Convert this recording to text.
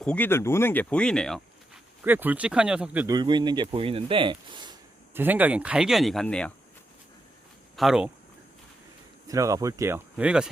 고기들 노는 게 보이네요. 꽤 굵직한 녀석들 놀고 있는 게 보이는데 제 생각엔 갈겨니 같네요. 바로 들어가 볼게요. 여기가.